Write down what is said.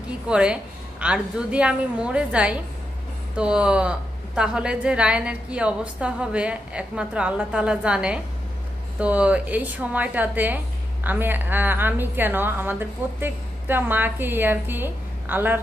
কি করে। আর যদি আমি মরে যাই তো তাহলে যে রায়ানের কি অবস্থা হবে একমাত্র আল্লাহ তাআলা জানে। তো এই সময়টাতে আমি কেন, আমাদের প্রত্যেকটা মাকেই আর কি আল্লাহর।